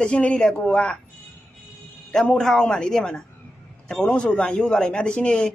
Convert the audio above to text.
သီချင်းလေးတွေလည်းကိုကတမိုးထားအောင်ပါလေသိမလား။တပုဒ်လုံးဆိုသွားရိုးသွားလိုက်မယ်သီချင်းလေး။